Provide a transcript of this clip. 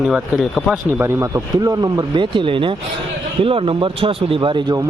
વાત કરીએ કપાસની ભારીમાં તો પિલોર નંબર 2થી લઈને પિલોર નંબર 6 સુધી ભારી જોવા.